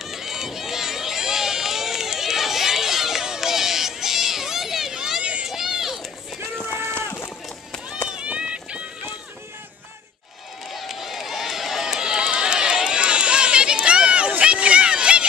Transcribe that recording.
Go, baby, go! Take it out! Take